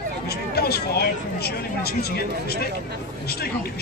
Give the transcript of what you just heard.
Which it does fire prematurely when it's hitting it with the stick. The stick will